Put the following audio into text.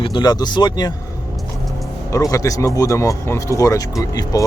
Від нуля до сотні. Рухатись ми будемо вон в ту горочку і в поворот.